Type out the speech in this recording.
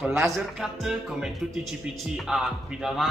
Con laser cut, come tutti i CPC, ha qui davanti.